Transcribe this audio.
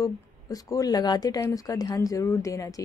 उसको लगाते टाइम उसका ध्यान ज़रूर देना चाहिए।